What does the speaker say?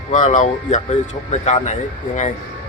ว่าเราอยากไปชกรายการไหนยังไง